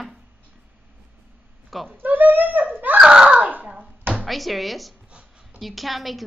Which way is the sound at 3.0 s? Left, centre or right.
Centre.